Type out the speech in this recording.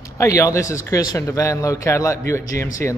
Hey y'all, this is Chris from Duvanlo Cadillac Buick GMC in